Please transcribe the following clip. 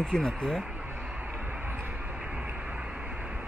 大きくなって。